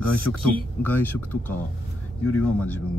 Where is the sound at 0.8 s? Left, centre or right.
Centre.